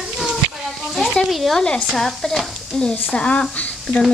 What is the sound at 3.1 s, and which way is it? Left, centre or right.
Speech, left.